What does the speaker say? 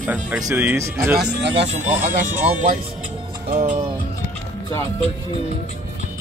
I see the Yeezy. I got some off whites. Size 13.